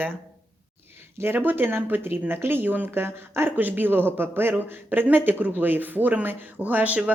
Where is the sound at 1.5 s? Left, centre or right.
Centre.